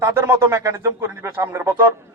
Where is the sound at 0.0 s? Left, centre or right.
Right.